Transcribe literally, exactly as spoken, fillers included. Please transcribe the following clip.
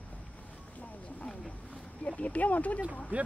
慢一点，慢一点，别别别往中间走。别。